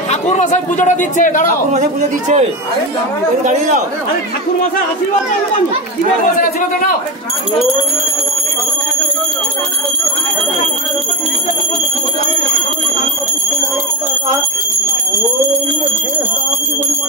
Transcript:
ঠাকুর মশাই পুজোটা দিচ্ছে, দাঁড়াও। ঠাকুর মশাই পুজো দিচ্ছে, দাঁড়িয়ে যাও। আরে ঠাকুর মশাই আশীর্বাদ করবো আমি। ঠাকুর মশাই আশীর্বাদ নাও।